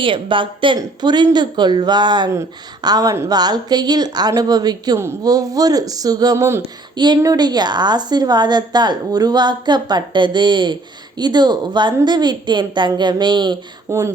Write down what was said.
பக்தன் புரிந்து கொள்வான். அவன் வாழ்க்கையில் அனுபவிக்கும் ஒவ்வொரு சுகமும் என்னுடைய ஆசிர்வாதத்தால் உருவாக்கப்பட்டது. இதோ வந்துவிட்டேன் தங்கமே. உன்.